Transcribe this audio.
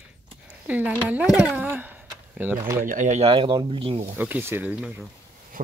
La la la la. Il y a rien dans le building, gros. Ok, c'est l'allumage. Hein.